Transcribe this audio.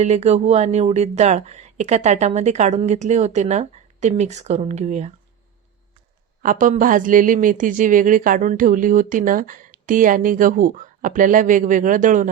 गहू आणि उडीद डाळ एका ताटामध्ये काढून घेतले होते ना, ते मिक्स करून घेऊया. आपण भाजलेली मेथी जी वेगळी काढून ठेवली होती ना, ती आणि गहू आपल्याला वेगवेगळं दळून.